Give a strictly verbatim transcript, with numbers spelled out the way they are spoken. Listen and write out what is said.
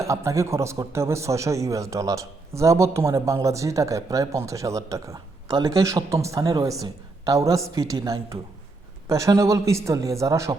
আপনাকে খরচ করতে হবে ছয়শো ইউএস ডলার, যা বর্তমানে বাংলাদেশি টাকায় প্রায় পঞ্চাশ হাজার টাকা। তালিকায় সপ্তম স্থানে রয়েছে Taurus P T nine two. Fashionable পিস্তল নিয়ে যারা স্বপ্ন।